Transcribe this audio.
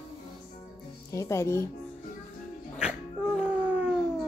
Hey, buddy.